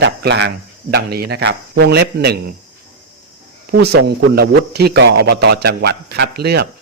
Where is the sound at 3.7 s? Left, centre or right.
Right.